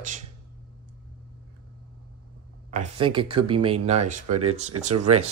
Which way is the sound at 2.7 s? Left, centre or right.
Centre.